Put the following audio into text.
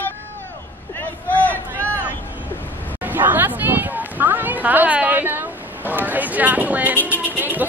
Last name? Hi. Hi. Hey, Jacqueline.